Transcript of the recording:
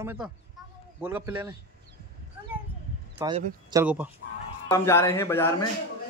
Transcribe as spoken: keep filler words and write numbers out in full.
मैं तो गोलगप्पे लेने तो आ जा फिर, चल गोपा। हम जा रहे हैं बाजार में।